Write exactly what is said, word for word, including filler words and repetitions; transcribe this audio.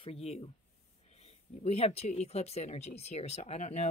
For you. We have two eclipse energies here, so I don't know.